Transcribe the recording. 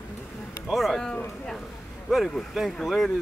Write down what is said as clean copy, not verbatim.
All right. So, yeah. Very good. Thank you, ladies.